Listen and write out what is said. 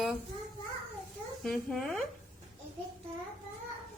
Baba oldu. Hı. Evet baba.